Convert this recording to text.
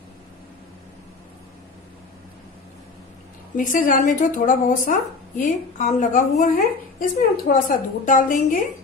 Mixer jar में जो थोड़ा बहुत सा ये आम लगा हुआ है, इसमें हम थोड़ा सा दूध डाल देंगे।